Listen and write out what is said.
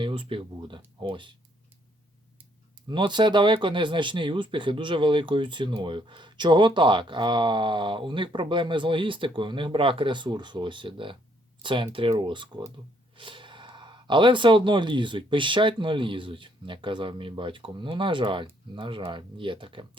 Успіх буде. Ось. Ну, це далеко незначний успіх і дуже великою ціною. Чого так? А у них проблеми з логістикою, у них брак ресурсу ось іде в центрі розкладу. Але все одно лізуть, пищать, но лізуть, як казав мій батько. Ну, на жаль, є таке.